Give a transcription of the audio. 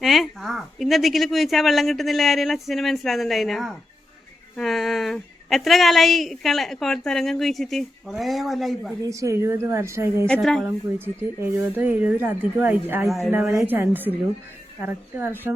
ഇന്ന ദിക്കിൽ കുഴിച്ചാ വെള്ളം കിട്ടുന്നില്ല കാര്യമെല്ലാം അച്ഛന് മനസ്സിലാകുന്നുണ്ടായിനാ? എത്ര കാലായി തുരങ്കം കുഴിച്ചിട്ട്? കുറേ കൊല്ലായി. ഏകദേശം 70 വർഷമായി ഗൈസ് ആ കുളം കുഴിച്ചിട്ട്. 70-ഓ 70-ലധികം ആയിട്ടുണ്ടാവാനേ ചാൻസ് ഉള്ളൂ. കറക്റ്റ് വർഷം.